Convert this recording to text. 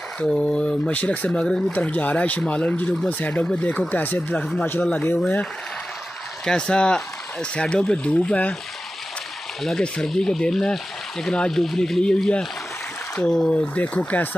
तो मशरक़ से मगरब की तरफ जा रहा है, शुमालन जनूबन साइडों पे देखो कैसे दरख्त माशाअल्लाह लगे हुए हैं, कैसा साइडों पे धूप है। हालांकि सर्दी के दिन है लेकिन आज धूप निकली हुई है। तो देखो कैसा।